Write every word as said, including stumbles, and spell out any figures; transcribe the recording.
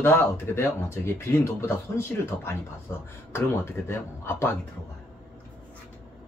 어떻게 돼요? 어, 저기 빌린 돈보다 손실을 더 많이 봤어. 그러면 어떻게 돼요? 어, 압박이 들어와요.